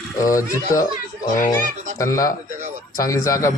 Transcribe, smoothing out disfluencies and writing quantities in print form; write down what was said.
जिथं त्यांना चांगली जागा.